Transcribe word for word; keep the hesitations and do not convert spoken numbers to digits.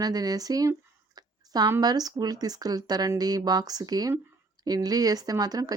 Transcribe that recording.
తినేసి సాంబారు స్కూల్కి తీసుకెళ్తారండి బాక్స్కి. ఇడ్లీ చేస్తే మాత్రం.